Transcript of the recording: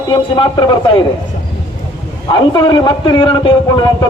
TMC ಮಾತ್ರ ಬರ್ತಾ ಇದೆ. ಅಂಥದ್ರಲ್ಲಿ ಮತ್ತೆ ನೀರನ್ನು ತೆಗೆದುಕೊಳ್ಳುವಂತ.